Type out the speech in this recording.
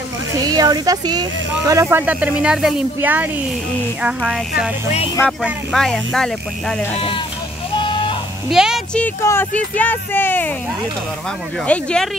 Sí, ahorita sí, solo falta terminar de limpiar y ajá, exacto. Va pues, vaya, dale pues, dale, dale. Bien, chicos, sí se hace. Lo armamos, Hey, Jerry.